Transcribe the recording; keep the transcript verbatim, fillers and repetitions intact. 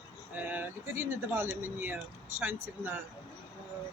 Е, Лікарі не давали мені шансів на е,